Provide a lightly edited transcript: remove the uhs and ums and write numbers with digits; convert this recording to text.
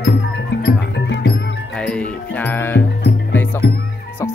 បាទហើយផ្ញើក្តីសុខ។